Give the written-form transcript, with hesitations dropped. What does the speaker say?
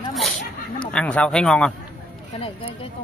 Ăn sao thấy ngon không? Cái này cái.